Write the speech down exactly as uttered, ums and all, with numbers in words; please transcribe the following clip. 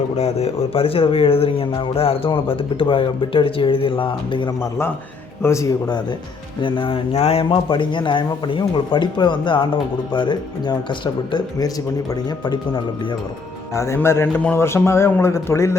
கூடாது. ஒரு பரீட்சையில் போய் எழுதுறீங்கன்னா கூட அடுத்தவங்களை பார்த்து பிட்டு ப பிட்டு அடித்து எழுதிடலாம் அப்படிங்கிற மாதிரிலாம் யோசிக்கக்கூடாது. கொஞ்சம் நியாயமாக படிங்க, நியாயமாக படிங்க. உங்கள் படிப்பை வந்து ஆண்டவன் கொடுப்பாரு. கொஞ்சம் கஷ்டப்பட்டு முயற்சி பண்ணி படிங்க, படிப்பு நல்லபடியாக வரும். அதே மாதிரி ரெண்டு மூணு வருஷமாகவே உங்களுக்கு தொழிலில்.